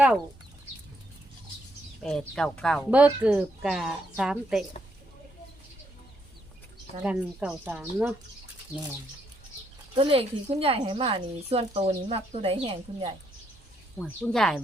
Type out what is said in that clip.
899 เบอร์เกิบกะสามเตะ กัน 93 เนาะ แม่น ตัวเลขที่คุณยายให้มานี่ ส่วนโตนี่มักตัวใดแฮงคุณยาย โอ้ย คุณยาย